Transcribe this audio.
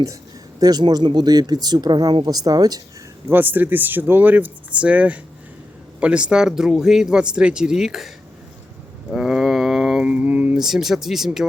Теж можна буде її під цю програму поставити. 23 тисячі доларів. Це Polestar другий, 23 рік. 78 км.